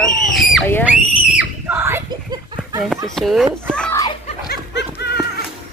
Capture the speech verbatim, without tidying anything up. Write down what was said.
Ayan. Ayan si Sus.